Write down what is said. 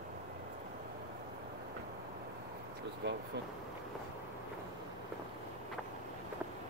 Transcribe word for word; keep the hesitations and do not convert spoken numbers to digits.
It was about fun.